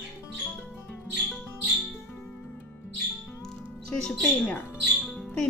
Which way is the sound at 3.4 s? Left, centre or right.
Centre.